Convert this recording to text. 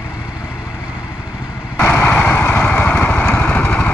(no speech)